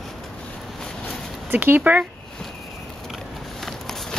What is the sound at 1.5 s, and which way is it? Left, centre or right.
Speech, right.